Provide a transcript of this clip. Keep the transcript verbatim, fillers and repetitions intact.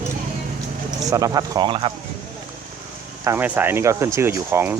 สารพัดของแล้วครับ ทางแม่สายนี่ก็ขึ้นชื่ออยู่ของ